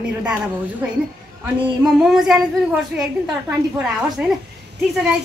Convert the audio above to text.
मेरो दादा भाउजूको होइन। अनि म मोमो च्यालेन्ज पनि गर्छु एक दिन, तर 24 आवर्स होइन। ठिक छ गाइज।